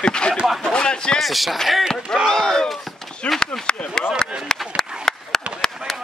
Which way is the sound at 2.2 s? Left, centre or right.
Centre.